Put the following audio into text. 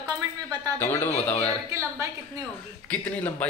Comment में बता देना कमेंट में बताओ यार। की लंबाई कितनी होगी, कितनी लंबाई।